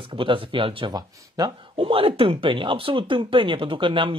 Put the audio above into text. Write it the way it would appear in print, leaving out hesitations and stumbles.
Că putea să fie altceva. Da? O mare tâmpenie, absolut tâmpenie, pentru că ne-am